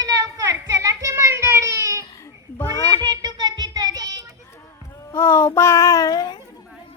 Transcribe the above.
लवकर चला की मंडळी, पुन्हा भेटू कधीतरी. हो, बाय.